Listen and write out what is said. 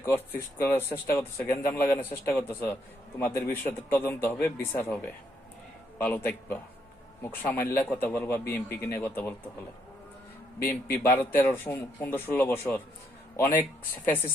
করার চেষ্টা করতেছো, গ্যাঞ্জাম লাগানোর চেষ্টা করতেছো, তোমাদের বিষয়ে তদন্ত হবে, বিচার হবে। ভালো থাকবা, মুখ সামান্য কথা বলবা। বিএনপি কে নিয়ে কথা বলতে হলে বিএনপি 12, 13, 15, 16 বছর অনেক ফ্যাসিস্ট।